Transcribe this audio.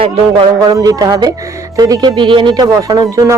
একদম গরম গরম দিতে হবে। তো এদিকে বিরিয়ানিটা বসানোর জন্য।